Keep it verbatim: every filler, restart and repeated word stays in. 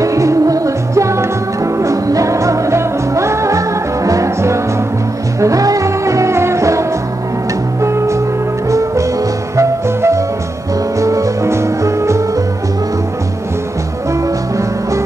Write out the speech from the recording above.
You will down, love, love, love, that's all. That's all.